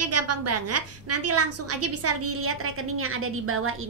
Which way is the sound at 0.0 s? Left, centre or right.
Right.